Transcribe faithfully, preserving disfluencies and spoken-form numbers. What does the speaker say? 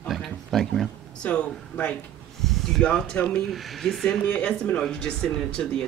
Thank you. Thank you, ma'am. So, like, do y'all tell me, you send me an estimate, or you just send it to the